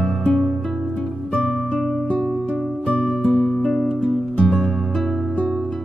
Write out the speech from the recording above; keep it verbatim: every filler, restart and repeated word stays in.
(no speech)